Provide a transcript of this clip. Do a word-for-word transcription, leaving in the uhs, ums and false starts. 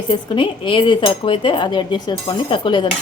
వేసేసుకుని ఏది తక్కువైతే అది అడ్జస్ట్ చేసుకోండి, తక్కువ లేదని.